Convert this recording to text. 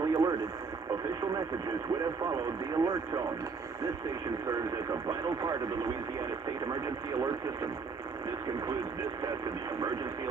Alerted, official messages would have followed the alert tone. This station serves as a vital part of the Louisiana State Emergency Alert System. This concludes this test of the emergency.